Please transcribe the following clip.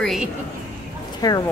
Terrible.